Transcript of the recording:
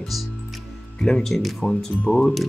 Let me change the font to bold.